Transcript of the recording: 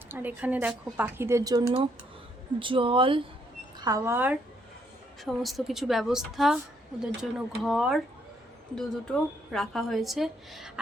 আর এখানে দেখো পাখিদের জন্য জল, খাবার সমস্ত কিছু ব্যবস্থা, ওদের জন্য ঘর দুটো রাখা হয়েছে।